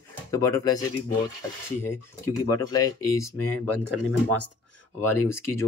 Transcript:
तो बटरफ्लाई से भी बहुत अच्छी है, क्योंकि बटरफ्लाई इसमें बंद करने में मस्त वाली उसकी जो।